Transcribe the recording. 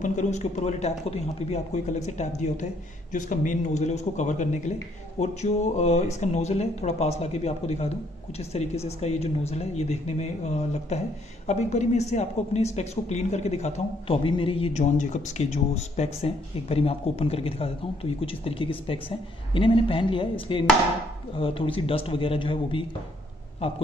Open करूँ उसके ऊपर वाले टैब को तो यहाँ पे भी आपको एक अलग से टैब दिया होता है जो इसका मेन नोजल है उसको कवर करने के लिए। और जो इसका नोजल है थोड़ा पास लाके भी आपको दिखा दूँ, कुछ इस तरीके से इसका ये जो नोजल है ये देखने में लगता है। अब एक बारी मैं इससे आपको अपने स्पेक्स को क्लीन करके दिखाता हूँ। तो अभी मेरे ये जॉन जैकब्स के जो स्पेक्स हैं एक बारी मैं आपको ओपन करके दिखा देता हूँ। तो ये कुछ इस तरीके के स्पेक्स हैं, इन्हें मैंने पहन लिया है इसलिए इनका थोड़ी सी डस्ट वगैरह जो है वो भी आपको।